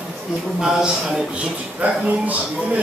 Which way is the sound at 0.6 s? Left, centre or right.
Centre.